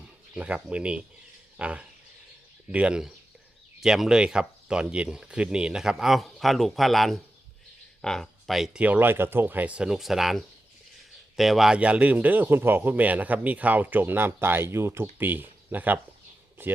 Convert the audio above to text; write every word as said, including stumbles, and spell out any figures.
นะครับมื้อนี้ อ่า เดือน แจ่มเลยครับตอนเย็นคืนนี้นะครับ เอาพาลูกพาหลาน อ่าไปเที่ยวลอยกระทงให้สนุกสนาน แต่ว่าอย่าลืมเด้อคุณพ่อคุณแม่นะครับ มีข่าวจมน้ำตายอยู่ทุกปีนะครับ